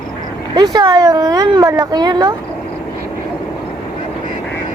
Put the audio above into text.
Eh, sayang yun. Malaki yun, oh.